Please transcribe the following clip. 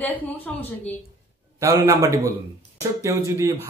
দেখমু, সমস্যা কি? তাহলে নাম্বারটি বলুন। দর্শক, কেউ যদি